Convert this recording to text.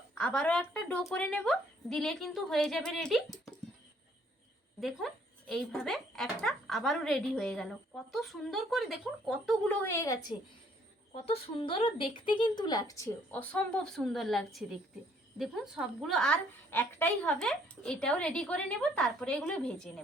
আবারও একটা ডো করে নেব, দিলে কিন্তু হয়ে যাবে রেডি। দেখুন এইভাবে একটা আবারও রেডি হয়ে গেল। কত সুন্দর করে দেখুন কতগুলো হয়ে গেছে, কত সুন্দরও দেখতে কিন্তু লাগছে, অসম্ভব সুন্দর লাগছে দেখতে। দেখুন সবগুলো আর একটাই হবে, এটাও রেডি করে নেব, তারপরে এগুলো ভেজে নেব।